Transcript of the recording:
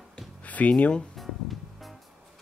Finneon.